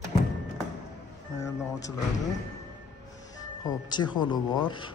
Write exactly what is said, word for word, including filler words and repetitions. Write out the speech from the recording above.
Bu yerdan ochiladi. Xo'p, chexoli bor.